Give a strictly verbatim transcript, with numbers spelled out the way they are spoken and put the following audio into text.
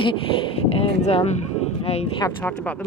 And um, I have talked about them.